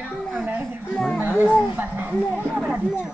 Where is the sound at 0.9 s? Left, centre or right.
Centre.